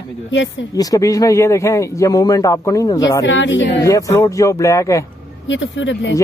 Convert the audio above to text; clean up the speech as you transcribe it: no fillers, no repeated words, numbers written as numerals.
Yes sir. इसके बीच में ये देखें, ये मूवमेंट आपको नहीं नजर आ रही है? ये फ्लूइड जो ब्लैक है, ये तो फ्लूइड है ब्लैक।